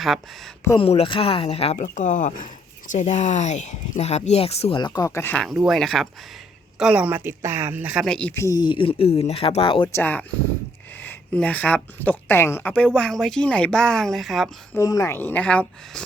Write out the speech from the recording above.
ครับ เพิ่มมูลค่านะครับ แล้วก็ จะได้นะครับ แยกส่วนแล้วก็กระถางด้วยนะครับ ก็ลองมาติดตามนะครับใน EP อื่น ๆนะครับ ว่าโอ๊ตจะนะครับ ตกแต่งเอาไปวางไว้ที่ไหนบ้างนะครับ มุมไหนนะครับ